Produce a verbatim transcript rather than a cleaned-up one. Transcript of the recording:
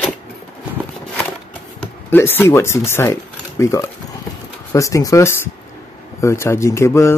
Let's see what's inside. We got, first thing first, a charging cable.